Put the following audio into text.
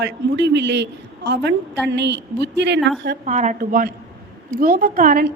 முடிவிலே அவன் தன்னை புத்திரனாக பாராட்டுவான். கோபக்காரன்.